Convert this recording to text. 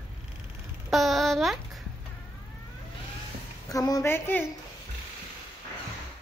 Black. Come on back in.